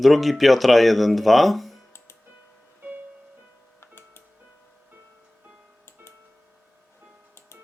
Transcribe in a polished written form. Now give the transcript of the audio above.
2 Piotra 1:2.